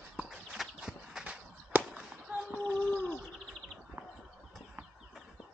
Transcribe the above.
Та ну!